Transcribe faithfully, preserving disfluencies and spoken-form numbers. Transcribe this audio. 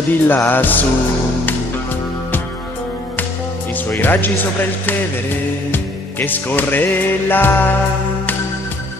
Di lassù, i suoi raggi sopra il Tevere che scorre là.